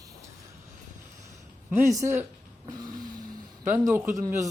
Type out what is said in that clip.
Neyse, ben de okudum.